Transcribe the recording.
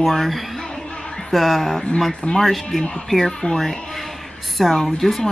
For the month of March, getting prepared for it. So just want